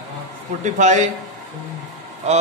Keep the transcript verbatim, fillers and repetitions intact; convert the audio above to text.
Spotify.